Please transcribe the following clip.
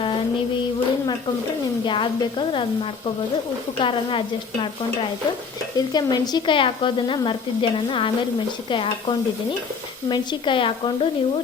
ನೀವು ಈ ಹುಳಿನ ಮಾಡ್ಕೊಂಬಿಟ್ರೆ ನಿಮ್ಗೆ ಯಾವ್ದು ಬೇಕಾದ್ರೆ ಅದು ಮಾಡ್ಕೊಬೋದು. ಉಪ್ಪು ಖಾರನ ಅಡ್ಜಸ್ಟ್ ಮಾಡ್ಕೊಂಡ್ರೆ ಆಯಿತು. ಇದಕ್ಕೆ ಮೆಣ್ಸಿನ್ಕಾಯಿ ಹಾಕೋದನ್ನು ಮರ್ತಿದ್ದೆ ನಾನು, ಆಮೇಲೆ ಮೆಣ್ಸಿನ್ಕಾಯಿ ಹಾಕ್ಕೊಂಡಿದ್ದೀನಿ. ಮೆಣ್ಸಿನ್ಕಾಯಿ ಹಾಕ್ಕೊಂಡು ನೀವು.